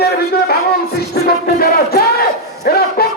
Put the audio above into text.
ভিতরে ভাঙন সৃষ্টি করতে যারা চায়, এরা।